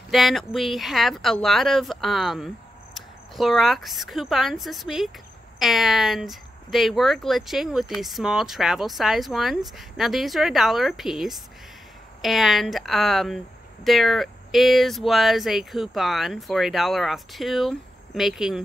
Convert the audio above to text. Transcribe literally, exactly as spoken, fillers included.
Then we have a lot of um, Clorox coupons this week, and they were glitching with these small travel size ones. Now these are a dollar a piece, and um, there is was a coupon for a dollar off two, making